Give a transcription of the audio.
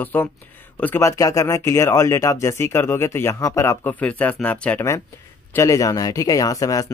दोस्तों। उसके बाद क्या करना है, clear all data आप जैसे ही कर दोगे तो यहाँ पर आपको फिर से स्नैपचैट में चले जाना है, ठीक है। यहाँ से मैं